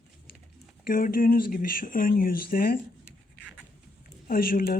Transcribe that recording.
Gördüğünüz gibi şu ön yüzde ajurları.